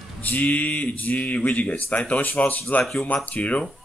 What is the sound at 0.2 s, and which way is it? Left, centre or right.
Speech, left.